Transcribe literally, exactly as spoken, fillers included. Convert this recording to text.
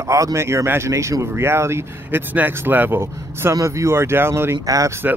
Augment your imagination with reality. It's next level. Some of you are downloading apps that